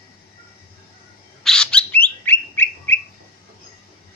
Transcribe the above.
(no speech)